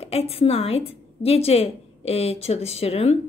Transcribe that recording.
At night, gece çalışırım.